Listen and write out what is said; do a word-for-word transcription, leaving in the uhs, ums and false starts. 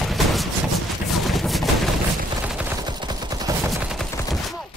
(no speech)